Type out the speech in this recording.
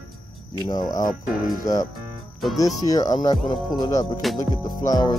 You know, I'll pull these up. But this year, I'm not going to pull it up because look at the flowers.